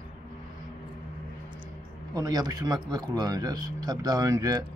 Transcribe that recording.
Onu yapıştırmakla da kullanacağız. Tabi daha önce